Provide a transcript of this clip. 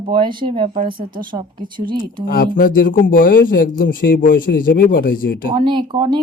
বয়সের ব্যাপার আছে তো সব কিছুরই। তুমি আপনার যেরকম বয়স একদম সেই বয়সের হিসাবেই পাঠাইছি ওইটা। অনেক অনেক।